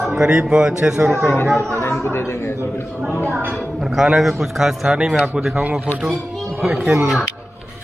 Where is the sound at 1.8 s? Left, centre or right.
Left.